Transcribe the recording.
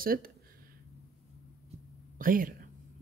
غير.